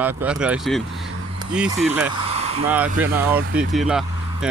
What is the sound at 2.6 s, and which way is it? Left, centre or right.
Speech, centre.